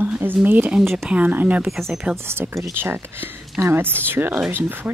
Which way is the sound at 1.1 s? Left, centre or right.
Right.